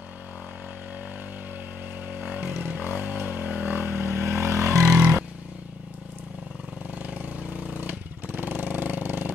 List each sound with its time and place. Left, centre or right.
2.0 s motorcycle: right
4.0 s vehicle: right
4.4 s vehicle: right
4.9 s vehicle: right
7.2 s vehicle: centre
7.8 s a sound: right